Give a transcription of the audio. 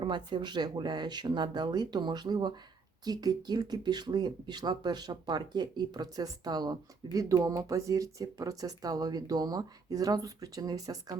Інформація вже гуляє, що надали, то, можливо, тільки-тільки пішла перша партія, і про це стало відомо по зірці, про це стало відомо, і зразу спричинився скандал.